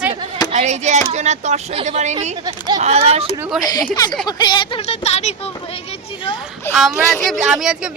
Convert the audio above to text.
আর এই যে একজন আর তর সইতে পারেনি, খাওয়া দাওয়া শুরু করে দিয়েছে। এতটা তারিখ হয়ে গেছিল। আমি আজকে।